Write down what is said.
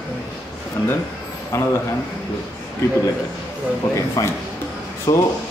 And then another hand, keep it like that. Okay, fine. So.